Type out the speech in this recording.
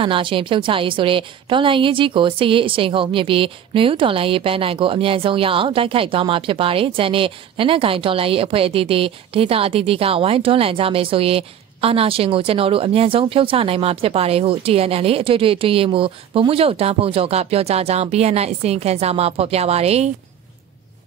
အာဏာရှင်ဖြုတ်ချရေးဆိုတဲ့တော်လှန်ရေးကြီးကိုစစ်ရေးအရှိန်ဟုန်မြင့်ပြီးနွေဦးတော်လှန်ရေးပန်းတိုင်ကိုအမြန်ဆုံးရအောင်တိုက်ခိုက်သွားမှာဖြစ်ပါတယ်။ကျန်တဲ့လက်နက်ကိုင်တော်လှန်ရေးအဖွဲ့အသီးသီးဒေသအသီးသီးကဝိုင်းတွန်းလှန်ကြမယ်ဆိုရင်အာဏာရှင်ကိုကျွန်တော်တို့အမြန်ဆုံးဖြုတ်ချနိုင်မှာဖြစ်ပါတယ်ဟု TNL အထွေထွေအတွင်းရေးမှူးဗိုလ်မှူးချုပ်တားဖုံကျော်ကပြောကြားကြောင်း BNI အစီရင်ခံစာမှာဖော်ပြပါတယ်။